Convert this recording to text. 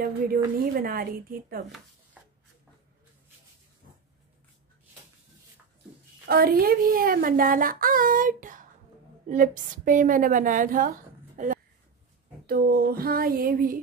जब वीडियो नहीं बना रही थी तब। और ये भी है mandala art, lips पे मैंने बनाया था। तो हाँ, ये भी।